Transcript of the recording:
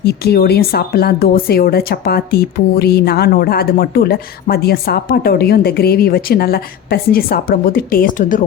இட்லியோடையும் சாப்பிட்லாம், தோசையோட, சப்பாத்தி, பூரி, நானோட, அது மட்டும் இல்லை மதியம் சாப்பாட்டோடையும் இந்த கிரேவி வச்சு நல்லா பிசைஞ்சு சாப்பிடும்போது டேஸ்ட் வந்து.